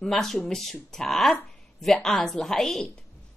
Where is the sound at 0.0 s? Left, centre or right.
Centre.